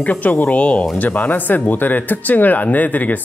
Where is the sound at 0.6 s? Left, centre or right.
Left.